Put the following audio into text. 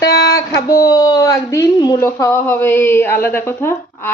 খাবো একদিন, মূলো খাওয়া হবে আলাদা কথা।